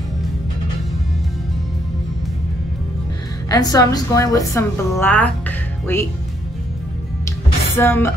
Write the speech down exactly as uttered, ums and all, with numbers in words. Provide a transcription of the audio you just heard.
And so I'm just going with some black, wait, some